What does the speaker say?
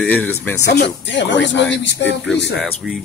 It has been such a great night. It really has. We